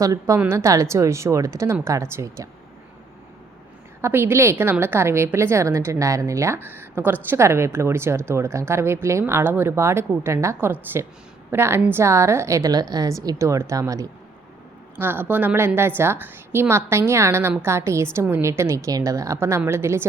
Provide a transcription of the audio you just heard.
സ്വല്പം ഒന്ന് തളിച്ചൊഴിച്ച് കൊടുത്തിട്ട് നമുക്ക് അടച്ച് വയ്ക്കാം. അപ്പോൾ ഇതിലേക്ക് നമ്മൾ കറിവേപ്പില ചേർന്നിട്ടുണ്ടായിരുന്നില്ല, കുറച്ച് കറിവേപ്പില കൂടി ചേർത്ത് കൊടുക്കാം. കറിവേപ്പിലയും അളവ് ഒരുപാട് കൂട്ടണ്ട, കുറച്ച് ഒരു 5-6 ഇതൾ ഇട്ട് കൊടുത്താൽ മതി. അപ്പോൾ നമ്മൾ എന്താ വെച്ചാൽ ഈ മത്തങ്ങയാണ് നമുക്ക് ആ ടേസ്റ്റ് മുന്നിട്ട് നിൽക്കേണ്ടത്. അപ്പോൾ നമ്മളിതിൽ